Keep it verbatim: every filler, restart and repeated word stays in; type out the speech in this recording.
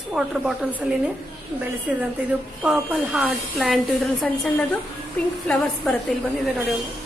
Water bottles ಅಲ್ಲಿ ಬೆಳೆಸಿದಂತೆ. ಇದು purple heart plant. ಇದ್ರಲ್ಲಿ ಸಣ್ಣ ಸಣ್ಣದು ಪಿಂಕ್ ಫ್ಲವರ್ಸ್ ಬರುತ್ತೆ. ಇಲ್ಲಿ ಬಂದಿದೆ ನೋಡಿ ಒಂದು.